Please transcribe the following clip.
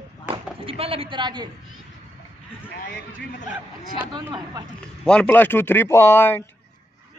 जी पहले भीतर आगे। अच्छा दोनों है। 1 + 2 3 point.